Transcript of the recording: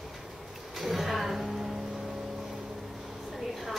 ค่ะ สวัสดีค่ะ